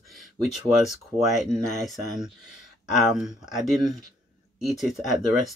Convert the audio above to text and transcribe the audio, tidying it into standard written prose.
which was quite nice. And I didn't eat it at the restaurant.